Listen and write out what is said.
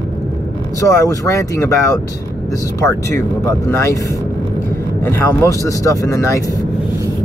So I was ranting about, this is part two, about the knife and how most of the stuff in the knife